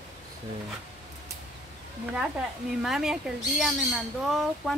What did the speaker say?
Sí. Mira, que mi mami aquel día me mandó, ¿cuánto?